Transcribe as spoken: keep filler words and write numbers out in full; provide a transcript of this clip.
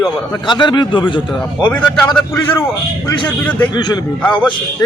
অপরাধ। মানে কাদের বিরুদ্ধে অভিযোগটা? অভিযোগটা আমাদের পুলিশের পুলিশের বিরুদ্ধে। পুলিশের বিরুদ্ধে। হ্যাঁ, অবশ্যই।